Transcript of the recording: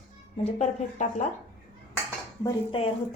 म्हणजे परफेक्ट आपला भरीत तयार होतं.